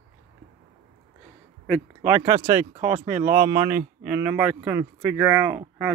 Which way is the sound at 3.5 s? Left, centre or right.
Centre.